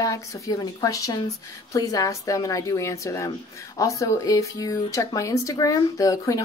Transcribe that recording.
So if you have any questions, please ask them, and I do answer them. Also, if you check my Instagram, the Queen of